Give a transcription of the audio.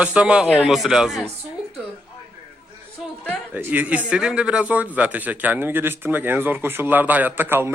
Doğaçlama olması lazım. He, soğuktu. Soğukta İstediğim de biraz oydu zaten. Şey, kendimi geliştirmek, en zor koşullarda hayatta kalmayı.